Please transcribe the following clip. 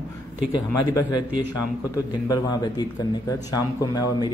ठीक है। हमारी बस रहती है शाम को, तो दिन भर वहाँ व्यतीत करने का। शाम को मैं और मेरी।